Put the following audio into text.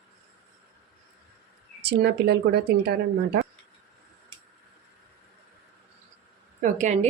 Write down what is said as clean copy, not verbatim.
చిన్న పిల్లలు కూడా తింటారనమాట. ఓకే అండి.